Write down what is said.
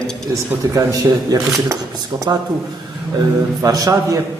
Spotykałem się jako sekretarz episkopatu w Warszawie.